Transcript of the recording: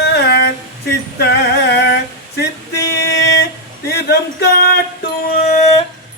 சித்த சித்தி திறம் காட்டும்.